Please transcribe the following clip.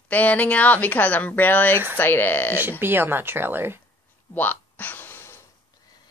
Fanning out because I'm really excited. You should be on that trailer. What?